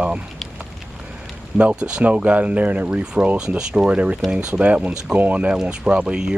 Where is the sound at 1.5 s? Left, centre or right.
Centre.